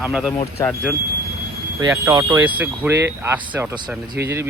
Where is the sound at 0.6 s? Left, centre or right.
Centre.